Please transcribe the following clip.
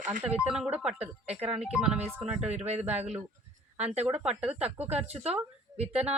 అంత విత్తనం కూడా పట్టదు. ఎకరానికి మనం వేసుకున్నట్టు 25 బ్యాగులు అంత కూడా పట్టదు. తక్కువ ఖర్చుతో విత్తనాలు.